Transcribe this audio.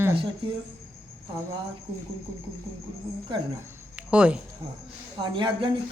तसं ते आवाज कुमकुम कुमकुम कुमकुम कुम करणार. होय. हा, आणि एकदा.